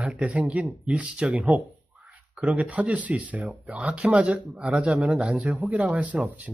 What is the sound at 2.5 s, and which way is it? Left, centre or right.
Speech, right.